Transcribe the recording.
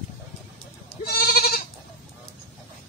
(no speech)